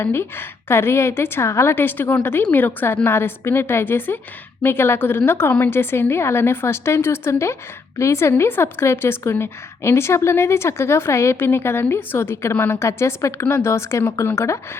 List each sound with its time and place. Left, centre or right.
0.0 s a woman's voice: left